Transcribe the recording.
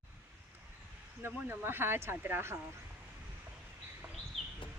नमो नमः छात्राः।